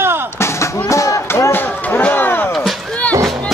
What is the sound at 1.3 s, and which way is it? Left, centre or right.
Chop, left.